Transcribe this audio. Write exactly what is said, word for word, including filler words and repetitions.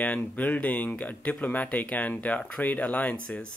Building diplomatic and uh, trade alliances.